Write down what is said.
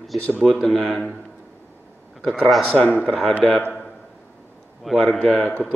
Disebut dengan kekerasan terhadap warga.